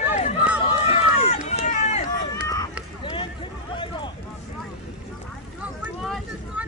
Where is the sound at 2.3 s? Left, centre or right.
Centre.